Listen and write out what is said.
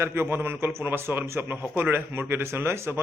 প্ৰিয় বন্ধু বান্ধৱীসকল, পুনৰবাৰ স্বাগতম দিছোঁ আপোনাক সকলোৰে মোৰ প্ৰিয় চেনেললৈ।